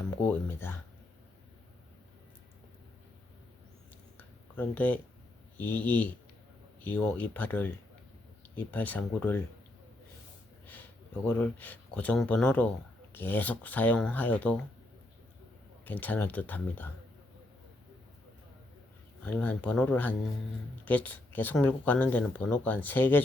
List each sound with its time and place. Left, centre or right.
0.3 s speech: centre
4.2 s a sound: centre
5.5 s speech: centre
10.7 s speech: centre
15.8 s speech: centre
19.2 s speech: centre